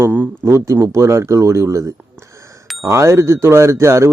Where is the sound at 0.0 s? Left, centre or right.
Right.